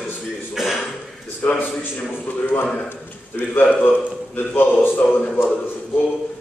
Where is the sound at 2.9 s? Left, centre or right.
Left.